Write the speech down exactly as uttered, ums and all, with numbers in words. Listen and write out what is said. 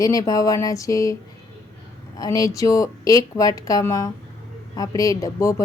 તેને ભાવવાના છે. અને જો એક વાટકામાં આપણે ડબ્બો.